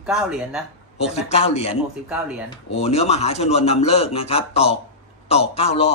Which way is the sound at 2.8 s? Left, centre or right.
Centre.